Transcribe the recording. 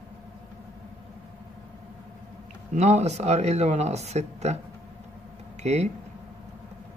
ناقص RL وناقص 6 K.